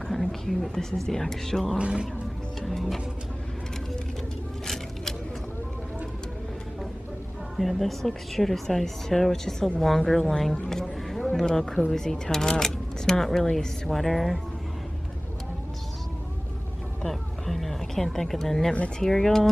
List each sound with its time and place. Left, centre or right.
0.1 s speech: centre
1.8 s speech: right
2.6 s music: centre
7.5 s speech: centre
10.7 s a sound: centre
11.3 s speech: centre
17.1 s a sound: centre
18.9 s speech: centre